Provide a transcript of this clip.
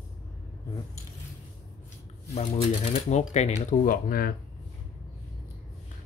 30 và 2,1 m. Cây này nó thu gọn.